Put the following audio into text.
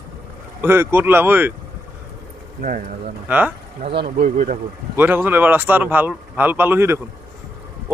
ঐ, ক'ত ওলাম ঐ? নাই, নাজানো। হা? নাজানো, বৈ গৈ থাকো। গৈ থাকোচোন, এবাৰ ৰাস্তাটো ভাল ভাল পালোহি দেখোন।